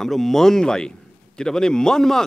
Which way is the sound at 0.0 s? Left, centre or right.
Centre.